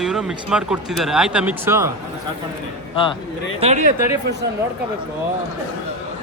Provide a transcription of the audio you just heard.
ಇವರು ಮಿಕ್ಸ್ ಮಾಡಿ ಕೊಡ್ತಿದ್ದಾರೆ. ಆಯ್ತಾ ಮಿಕ್ಸು? ಹಾಂ, ತಡಿ ತಡಿ, ಫಸ್ಟ್ ನಾನು ನೋಡ್ಕೋಬೇಕು.